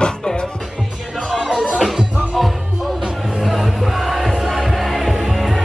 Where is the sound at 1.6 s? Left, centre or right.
Right.